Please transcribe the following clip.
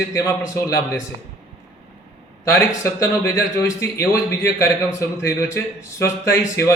તેમાં પણ સૌ લાભ લેશે. તારીખ 17/9/2024થી એવો જ બીજો એક કાર્યક્રમ શરૂ થઈ રહ્યો છે, સ્વચ્છતા હી સેવા.